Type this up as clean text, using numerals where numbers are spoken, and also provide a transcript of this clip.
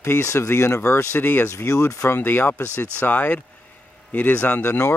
Piece of the university as viewed from the opposite side. It is on the north.